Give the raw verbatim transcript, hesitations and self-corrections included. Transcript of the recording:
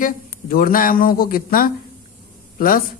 जोड़ना है हम लोगों को कितना, प्लस।